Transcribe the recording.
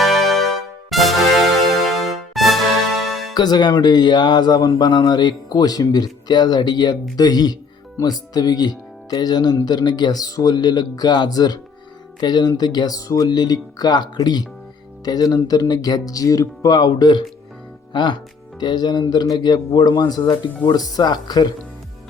कसं काय म्हणजे आज आपण बनवणार एक कोशिंबीर. त्यासाठी घ्या दही मस्तपैकी, त्याच्यानंतर घ्या सोललेलं गाजर, त्याच्यानंतर घ्या सोललेली काकडी, त्याच्यानंतर घ्या जिरे पावडर, हां, त्याच्यानंतर घ्या गोड माणसासाठी गोड साखर.